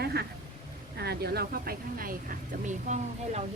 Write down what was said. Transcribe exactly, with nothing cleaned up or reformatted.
ค่ะ อ่าเดี๋ยวเราเข้าไปข้างในค่ะ จะมีห้องให้เรา